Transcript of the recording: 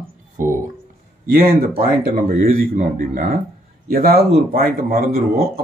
4. ஏன் இந்த பாயிண்ட்டை நம்ம எழுதிக்கணும் அப்படின்னா, ஏதாவது ஒரு பாயிண்ட்டை மறந்துடுவோம்.